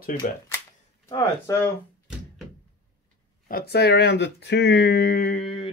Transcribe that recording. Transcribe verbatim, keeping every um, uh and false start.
Too bad. All right, so I'd say around the two.